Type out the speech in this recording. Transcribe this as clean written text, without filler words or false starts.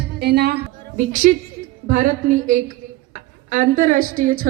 એના વિકસિત ભારતની એક આંતરરાષ્ટ્રીય.